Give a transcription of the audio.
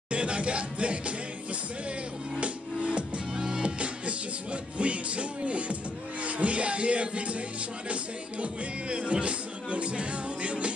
And I got that game for sale. It's just what we do. We out here every day trying to take a win. When the sun goes down, then we